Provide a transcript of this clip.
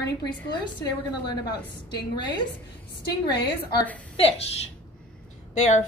Morning, preschoolers. Today we're going to learn about stingrays. Stingrays are fish. They are